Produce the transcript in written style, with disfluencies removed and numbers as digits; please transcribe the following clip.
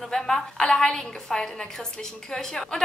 November Allerheiligen gefeiert in der christlichen Kirche und